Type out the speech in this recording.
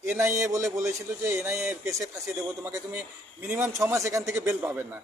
NIA বলে বলেছিল যে এনআইএ এর কেসে ফাঁসিয়ে দেবো তোমাকে, তুমি মিনিমাম 6 মাস এখান থেকে বেল পাবে না।